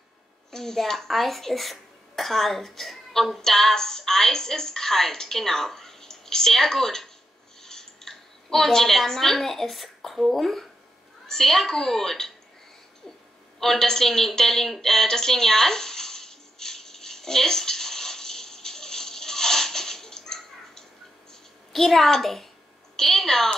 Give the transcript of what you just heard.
Und der Eis ist kalt. Und das Eis ist kalt, genau. Sehr gut. Und der die letzten? Banane ist krumm. Sehr gut. Und das Lineal ist? Gerade. Genau.